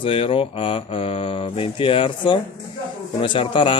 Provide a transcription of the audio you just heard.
0 a 20 Hz, una certa.